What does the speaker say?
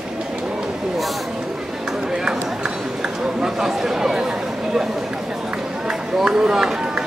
Bra Nora.